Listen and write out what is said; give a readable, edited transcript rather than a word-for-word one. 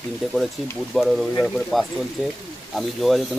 তিনটে করেছি, বুধবার ও রবিবার করে পাস চলছে। আমি যোগাযোগ।